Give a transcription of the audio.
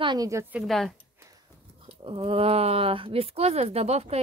Ткань идет всегда вискоза с добавкой